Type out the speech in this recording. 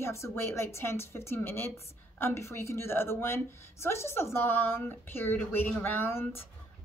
You have to wait like 10 to 15 minutes before you can do the other one. So it's just a long period of waiting around.